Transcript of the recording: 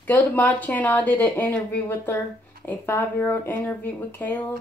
Go to my channel. I did an interview with her, a 5-year-old interview with Kayla.